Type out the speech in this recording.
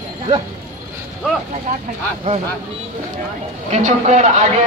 কিছুক্ষণ আগে।